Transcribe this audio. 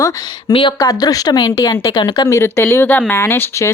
మీ యొక్క అదృష్టం ఏంటి అంటే కనుక మీరు తెలివిగా మేనేజ్